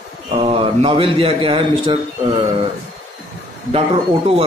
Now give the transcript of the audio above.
Nobel दिया गया है mister doctor Otto.